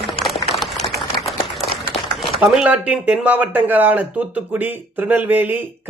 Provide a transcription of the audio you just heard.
தமிழ்நாட்டின் தென் மாவட்டங்களான தூத்துக்குடி, திருநெல்வேலி,